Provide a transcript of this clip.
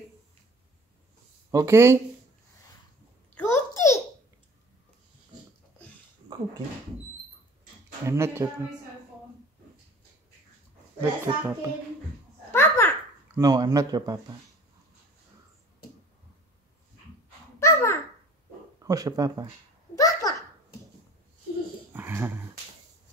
Okay? Cookie. Cookie. I'm not your papa. Not your papa. Papa. No, I'm not your papa. Papa. Who's your papa? Papa.